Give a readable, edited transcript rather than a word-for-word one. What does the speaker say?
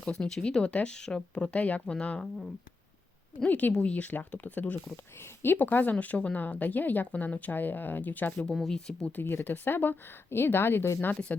Класнюче відео теж про те, як вона, ну, який був її шлях, тобто це дуже круто. І показано, що вона дає, як вона навчає дівчат в будь-якому віці бути, вірити в себе, і далі доєднатися.